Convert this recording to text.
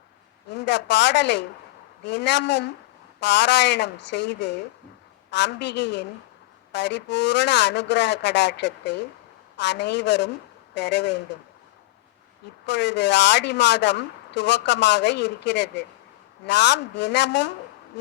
இந்த பாடலை தினமும் பாராயணம் செய்து அம்பிகையின் பரிபூர்ண அனுகிரக கடாட்சத்தை அனைவரும் பெற வேண்டும். இப்பொழுது ஆடி மாதம் துவக்கமாக இருக்கிறது. நாம் தினமும்.